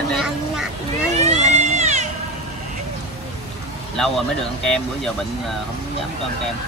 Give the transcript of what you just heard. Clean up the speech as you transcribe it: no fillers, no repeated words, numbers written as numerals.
Lâu rồi mới được ăn kem, bữa giờ bệnh là không dám cho ăn kem.